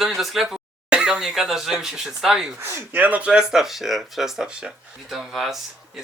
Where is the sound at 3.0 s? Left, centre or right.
Centre.